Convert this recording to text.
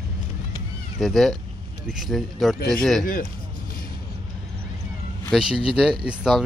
Dede 3'le 4 dedi. Beşinci de istavrit.